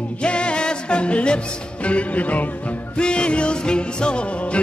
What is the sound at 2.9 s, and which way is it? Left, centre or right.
Music, left.